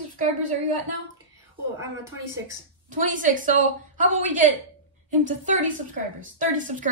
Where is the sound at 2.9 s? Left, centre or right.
Centre.